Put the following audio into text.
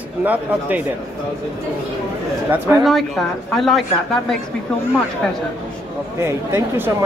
Not updated. That's better? I like that. I like that. That makes me feel much better. Okay, thank you so much.